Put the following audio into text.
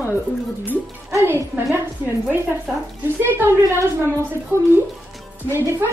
Aujourd'hui. Allez, ma mère qui me voyait faire ça. Je sais étendre le linge, maman, c'est promis. Mais des fois,